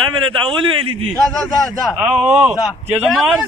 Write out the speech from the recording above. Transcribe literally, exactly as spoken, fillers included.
مې ته اول ویلي دي. ځه ځه ځه. او چې زما.